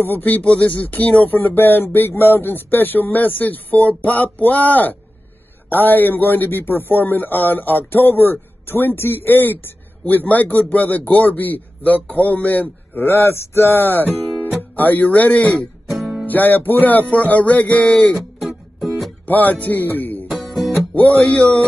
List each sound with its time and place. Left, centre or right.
0.0 s speech: left
13.0 s speech: left
16.3 s speech: left
17.1 s music: left
18.1 s music: centre
19.2 s a man's voice: left
20.2 s music: centre
21.2 s music: left